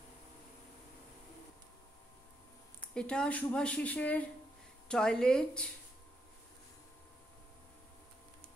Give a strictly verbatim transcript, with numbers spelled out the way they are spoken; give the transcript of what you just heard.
এটা শুভাশিসের টয়লেট।